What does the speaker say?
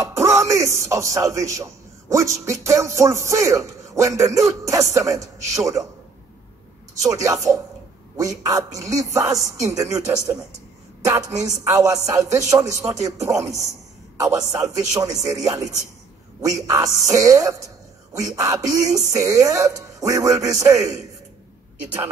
Promise of salvation, which became fulfilled when the New Testament showed up. So therefore, we are believers in the New Testament. That means our salvation is not a promise. Our salvation is a reality. We are saved. We are being saved. We will be saved. Eternal.